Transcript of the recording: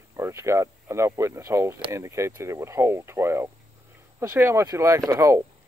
Or it's got enough witness holes to indicate that it would hold 12. Let's see how much it'll actually hold.